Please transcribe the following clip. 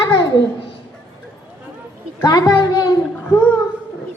કાબલબેન. કાબલબેન ખૂબ.